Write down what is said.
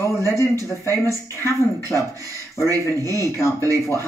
Led him to the famous Cavern Club, where even he can't believe what